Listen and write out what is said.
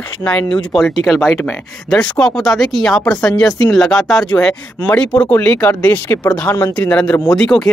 9 news political bite में। दर्शकों, आपको बता दें कि यहाँ पर संजय सिंह लगातार जो है मणिपुर को लेकर देश के प्रधानमंत्री नरेंद्र मोदी को घेर।